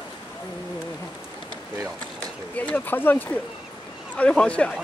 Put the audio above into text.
对哦，要爬上去，还要滑下来。